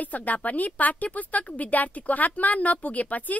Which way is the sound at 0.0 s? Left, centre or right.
Left.